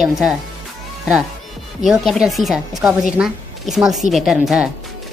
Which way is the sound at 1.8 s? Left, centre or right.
Centre.